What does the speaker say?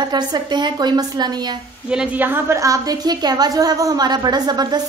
कर सकते हैं, कोई मसला नहीं है। ये लें जी, यहाँ पर आप देखिए कहवा जो है वो हमारा बड़ा ज़बरदस्त।